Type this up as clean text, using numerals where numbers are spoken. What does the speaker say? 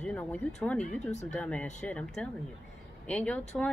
You know, when you're 20, you do some dumb ass shit, I'm telling you. In your 20s.